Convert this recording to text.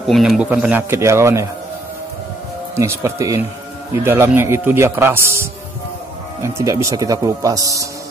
Menyembuhkan penyakit ya kawan ya. Ini seperti ini. Di dalamnya itu dia keras yang tidak bisa kita kelupas.